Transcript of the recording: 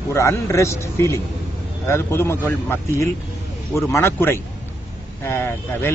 ஒரு unrest feeling, அதாவது பொதுமக்கள் மத்தியில் ஒரு மனக்குறை, வேலை.